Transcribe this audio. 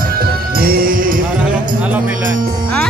ᱟᱨ ᱟᱞᱚ ᱢᱤᱞᱮ᱾